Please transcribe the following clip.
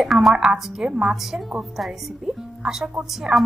আমার আজকের মাছের কোফতা রেসিপি। আশা করছি।